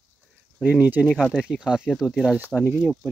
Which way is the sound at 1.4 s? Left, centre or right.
Centre.